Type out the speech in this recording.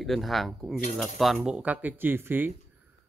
Đơn hàng cũng như là toàn bộ các cái chi phí.